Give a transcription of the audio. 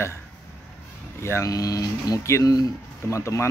Yang mungkin teman-teman.